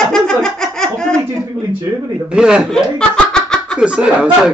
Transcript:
I was like, what do they do to people in Germany? Yeah. Legs. I was going to say, I was like,